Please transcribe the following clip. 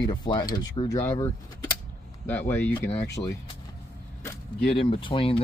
Need a flathead screwdriver. That way you can actually get in between.